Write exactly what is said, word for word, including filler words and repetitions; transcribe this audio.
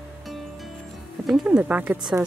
I think in the back it says